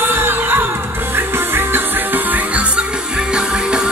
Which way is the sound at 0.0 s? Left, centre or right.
Right.